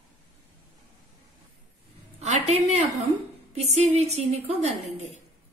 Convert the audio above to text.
आटे में अब हम पिसी हुई चीनी को डालेंगे।